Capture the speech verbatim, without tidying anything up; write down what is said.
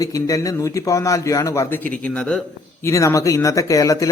കിൻഡലിന് നൂറ്റി പതിനാല് രൂപയാണ് വർദ്ധിച്ചിരിക്കുന്നത്. ഇനി നമുക്ക് ഇന്നത്തെ കേരളത്തിലെ.